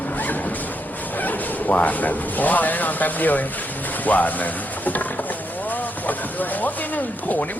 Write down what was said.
กว่านั้น โอ้แน่นอนแป๊บเดียวเอง กว่านั้น โอ้ตี 1 โหนี่